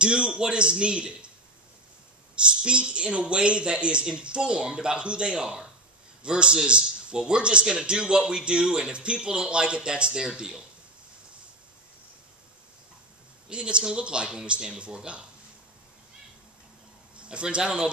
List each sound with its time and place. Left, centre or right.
0.0 s speech: centre
2.6 s a man's voice: right
13.5 s speech: centre
17.2 s a man's voice: right